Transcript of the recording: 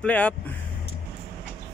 Play up.